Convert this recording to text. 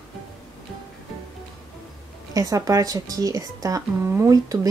Essa parte aqui está muito bem.